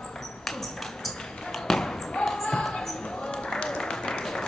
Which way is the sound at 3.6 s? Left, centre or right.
Centre.